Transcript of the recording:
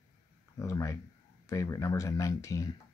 Those are my favorite numbers, and 19.